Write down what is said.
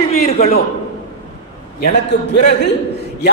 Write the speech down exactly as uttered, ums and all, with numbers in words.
வாழ்வீர்களோ, எனக்கு பிறகு.